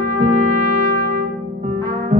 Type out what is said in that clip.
(no speech)